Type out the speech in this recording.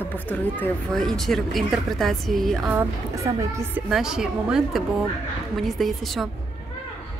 Повторити в іншій інтерпретації, а саме якісь наші моменти, бо мені здається, що.